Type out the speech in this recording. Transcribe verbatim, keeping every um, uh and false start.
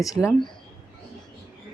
ছিলাম।